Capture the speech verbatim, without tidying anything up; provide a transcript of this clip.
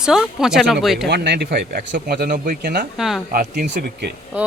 একশো পঁচানব্বই টাকা। One ninety five, একশো পঁচানব্বই কেনা হ্যাঁ। আর তিনশো বিক্রি। ও।